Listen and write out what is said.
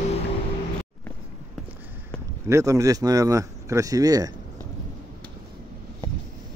Летом здесь, наверное, красивее.